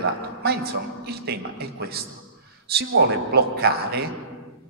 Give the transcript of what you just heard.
Ma insomma, il tema è questo. Si vuole bloccare.